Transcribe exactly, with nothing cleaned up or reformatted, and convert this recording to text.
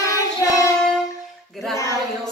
Grają.